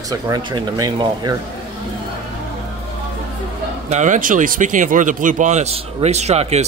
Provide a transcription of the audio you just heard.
Looks like we're entering the main mall here. Now eventually, speaking of where the Bluebonnet racetrack is,